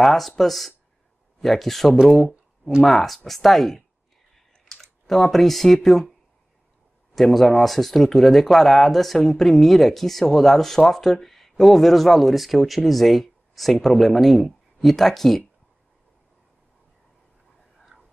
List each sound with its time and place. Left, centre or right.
0.0 s speech: centre
2.0 s a sound: centre
2.8 s speech: centre
7.2 s speech: centre